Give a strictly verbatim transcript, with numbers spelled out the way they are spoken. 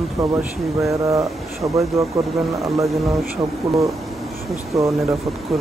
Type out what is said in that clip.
প্রবাসী ভাইয়েরা সবাই দোয়া করবেন, আল্লাহ যেন সবগুলো সুস্থ ও নিরাপদ করে।